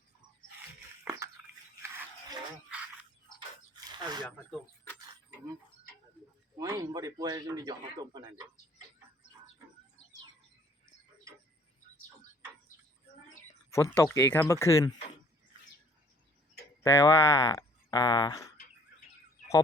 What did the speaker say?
เอาอยากข้าวต้ม โอ้ยบ่ได้ป่วยจนได้หยอกข้าวต้มปานนั้นเด้ ฝนตกอีกครับเมื่อคืน แต่ว่า พอ